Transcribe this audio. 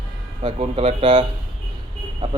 বা কোন কালারটা।